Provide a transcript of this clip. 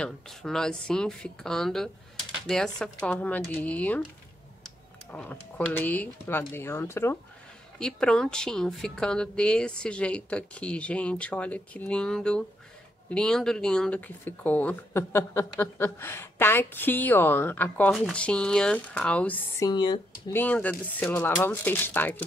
Dentro, nozinho ficando dessa forma ali, ó, colei lá dentro e prontinho, ficando desse jeito aqui, gente, olha que lindo, lindo, lindo que ficou. Tá aqui, ó, a cordinha, a alcinha linda do celular. Vamos testar aqui.